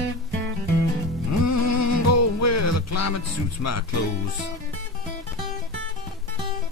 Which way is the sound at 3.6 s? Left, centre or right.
Left.